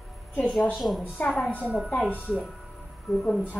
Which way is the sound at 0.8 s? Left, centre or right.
Centre.